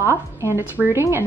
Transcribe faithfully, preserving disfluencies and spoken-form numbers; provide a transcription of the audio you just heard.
Off and it's rooting and